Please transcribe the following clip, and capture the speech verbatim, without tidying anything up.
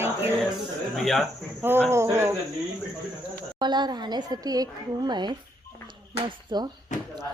Yes, तुम्ही या. हो हो हो मला राहण्यासाठी एक रूम आहे मस्त.